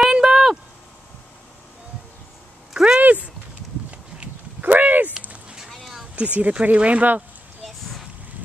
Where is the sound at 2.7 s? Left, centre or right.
Centre.